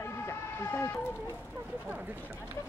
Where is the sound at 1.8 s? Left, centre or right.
Right.